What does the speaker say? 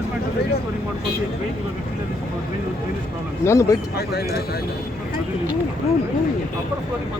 Flooring ಮಾಡ್ಕೊಂಡು ಇವಾಗ ಫೀಲ್ಡಲ್ಲಿ ಸ್ವಲ್ಪ ಡ್ರೈನೇಜ್ ಪ್ರಾಬ್ಲಮ್. ನಾನು byte. Upper flooring.